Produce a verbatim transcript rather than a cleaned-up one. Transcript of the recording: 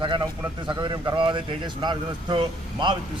சக நௌ புனத்து சகவீரியம் கர்வாவதை தேஜஸ் வினாவிதமஸ்து மா வித்து.